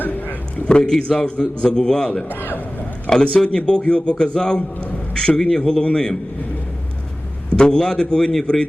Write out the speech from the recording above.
Про який завжди забували. Але сьогодні Бог його показав, що він є головним. До влади повинні прийти.